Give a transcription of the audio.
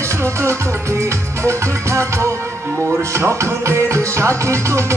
শুধু তুমি মুখ ঢাকো, মোর স্বপ্নের সাথী তুমি।